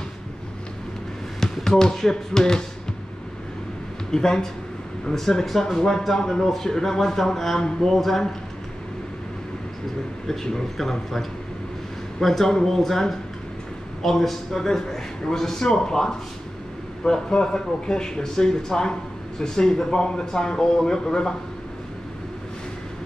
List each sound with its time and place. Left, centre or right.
1.4 s speech: centre
4.1 s speech: centre
10.2 s speech: centre